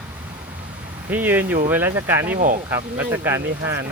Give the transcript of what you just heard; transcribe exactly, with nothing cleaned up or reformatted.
ที่ยืนอยู่เป็นรัชกาลที่ หก ครับ รัชกาลที่ ห้า